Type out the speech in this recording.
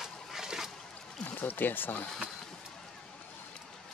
ទៅផ្ទះសោះ។